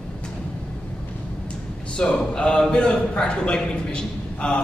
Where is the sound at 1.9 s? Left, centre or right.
Centre.